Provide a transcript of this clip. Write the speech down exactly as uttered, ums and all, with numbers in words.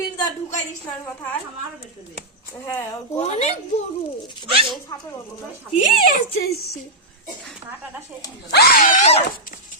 ঢুকাই দিস না ওর মাথায়। হ্যাঁ, ওর গলা অনেক বড়। দেখো, সাপের মতো না। কি এসেছে? হাঁটাটা সেই সুন্দর।